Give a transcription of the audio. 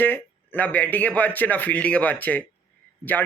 না ব্যাটিংয়ে পাচ্ছে, না ফিল্ডিংয়ে পাচ্ছে। যার।